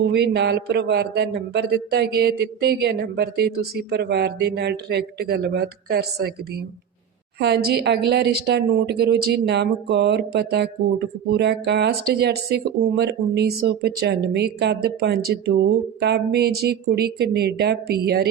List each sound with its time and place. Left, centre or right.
0.0 s a woman's voice: right
7.3 s a woman's voice: right